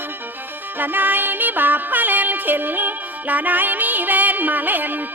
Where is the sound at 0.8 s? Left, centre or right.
Right.